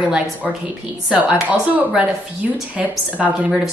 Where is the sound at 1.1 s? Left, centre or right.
Centre.